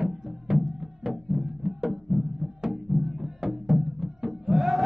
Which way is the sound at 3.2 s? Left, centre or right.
Centre.